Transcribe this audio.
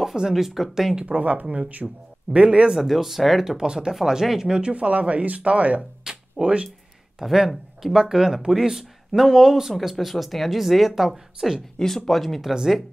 Estou fazendo isso porque eu tenho que provar para o meu tio. Beleza, deu certo, eu posso até falar, gente, meu tio falava isso, tal, aí, ó. Hoje, tá vendo? Que bacana. Por isso, não ouçam o que as pessoas têm a dizer, tal. Ou seja, isso pode me trazer